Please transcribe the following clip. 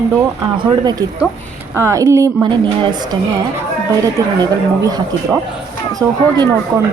ಹೊರಡಬೇಕಿತ್ತು. ಇಲ್ಲಿ ಮನೆ ನಿಯರೆಸ್ಟೇ ಭೈರತಿ ರಣಗಲ್ ಮೂವಿ ಹಾಕಿದ್ರು. ಸೊ ಹೋಗಿ ನೋಡಿಕೊಂಡು.